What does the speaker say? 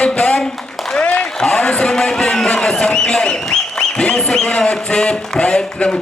అవసరమైతే ఇంకొక సర్క్యులర్ తీసుకుని వచ్చే ప్రయత్నం.